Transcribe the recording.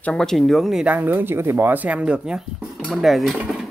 Trong quá trình nướng thì đang nướng chị có thể bỏ xem được nhé, không vấn đề gì.